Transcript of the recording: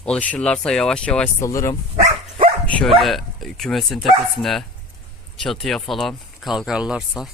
Alışırlarsa yavaş yavaş salırım. Şöyle kümesin tepesine, çatıya falan kalkarlarsa.